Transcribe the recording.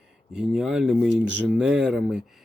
Геніальними інженерами.